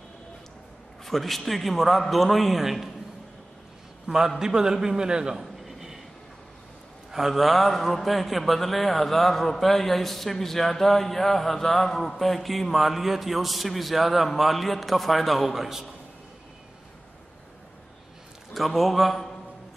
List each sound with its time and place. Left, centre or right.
1.0 s a man's voice: centre
4.1 s a man's voice: right
5.4 s a sound: centre
7.1 s a man's voice: centre
18.5 s a man's voice: centre